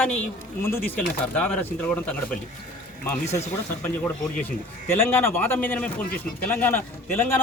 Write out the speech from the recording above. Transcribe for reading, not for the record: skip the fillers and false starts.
ముందుకు తీసుకెళ్ళిన సార్. దామెర, చింతలగూడెం, తంగడపల్లి. మా మిసెస్ కూడా సర్పంచ్ కూడా పోటీ చేసింది. తెలంగాణ వాదం మీదనే మేము పోటీ చేసినాం. తెలంగాణ.